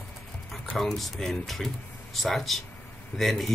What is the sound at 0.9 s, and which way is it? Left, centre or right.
Speech, centre.